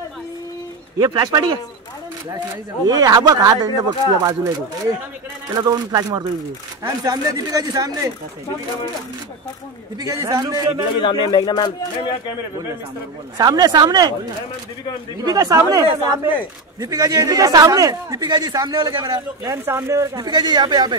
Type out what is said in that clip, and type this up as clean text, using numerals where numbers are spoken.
ये फ्लॅश पाठी ये हा बघ, हा त्यांना बघ, तुझ्या बाजूला आहे तो. त्याला दोन फ्लॅश मारतो इथे. मैम सामने, दीपिका जी सामने, दीपिका जी सामने। दीपिका जी सामने, मेघना मैम। सामने सामने, दीपिका सामने। दीपिका जी। दीपिका सामने। दीपिका जी सामने वाला कैमरा। मैम सामने। दीपिका जी यहाँ पे, यहाँ पे।